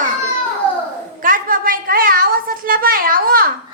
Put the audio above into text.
કાચબાભાઈ કહે, આવો સસલાભાઈ, આવો.